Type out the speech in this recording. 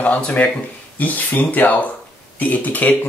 Anzumerken, ich finde auch die Etiketten.